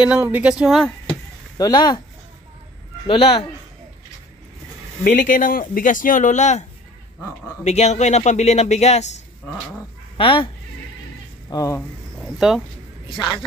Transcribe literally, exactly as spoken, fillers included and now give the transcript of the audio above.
Ng bigas nyo ha. Lola. Lola. Bili kayo ng bigas nyo, Lola. Oo. Bigyan ko kayo ng pambili ng bigas. Oo. Ha? Oh, ito. Isa.